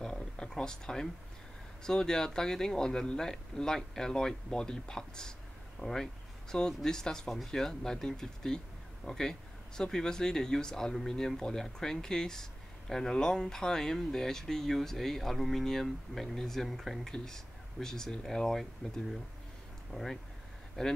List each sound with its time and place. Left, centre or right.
0.0 s a sound: centre
1.9 s speech: centre
5.8 s speech: left
6.5 s speech: centre
19.9 s speech: centre